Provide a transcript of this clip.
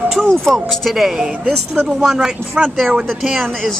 Two folks today. This little one right in front there with the tan is